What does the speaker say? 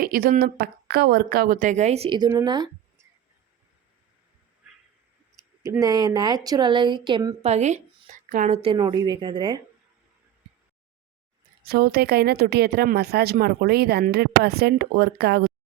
ಇದನ್ನು ಪಕ್ಕ ವರ್ಕ್ ಆಗುತ್ತೆ ಗೈಸ್. ಇದನ್ನು ನ್ಯಾಚುರಲಾಗಿ ಕೆಂಪಾಗಿ ಕಾಣುತ್ತೆ ನೋಡಿ. ಬೇಕಾದರೆ ಸೌತೆಕಾಯಿನ ತುಟಿ ಹತ್ರ ಮಸಾಜ್ ಮಾಡ್ಕೊಳ್ಳಿ. ಇದು 100% ವರ್ಕ್ ಆಗುತ್ತೆ.